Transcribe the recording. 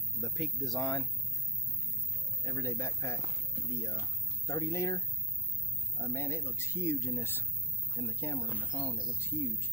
The Peak Design Everyday Backpack, the 30 liter. Man, it looks huge in the camera, in the phone. It looks huge.